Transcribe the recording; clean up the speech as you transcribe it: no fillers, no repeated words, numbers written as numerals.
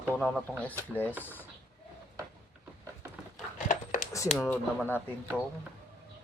Tunaw na tong S-less. Sinunod naman natin tong